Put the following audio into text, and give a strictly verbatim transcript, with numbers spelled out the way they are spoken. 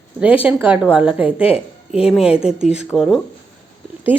Ration card వాళ్ళకైతే ఏమీ అయితే తీసుకోరు.